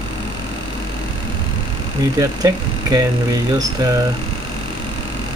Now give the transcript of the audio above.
MediaTek, can we use the